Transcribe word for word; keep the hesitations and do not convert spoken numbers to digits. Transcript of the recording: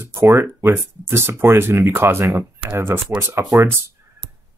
Support with this support is going to be causing a, have a force upwards.